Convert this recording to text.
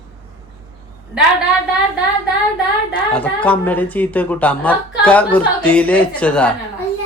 ഡാ ഡാ ഡാ ഡാ ഡാ ഡാ ഡാ. അതൊക്കെ അമ്മയുടെ ചീത്ത കൂട്ട. അമ്മ ഒക്കെ വൃത്തിയില് വെച്ചതാ.